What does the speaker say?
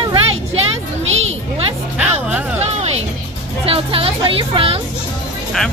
All right, Jasmine, what's up? What's going? So tell us where you're from. I'm